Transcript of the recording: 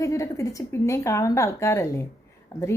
കഴിഞ്ഞവരൊക്കെ തിരിച്ച് പിന്നെയും കാണേണ്ട ആൾക്കാരല്ലേ. അന്നേരം.